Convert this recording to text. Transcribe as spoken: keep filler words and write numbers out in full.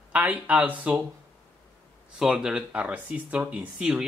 I also soldered a resistor in series.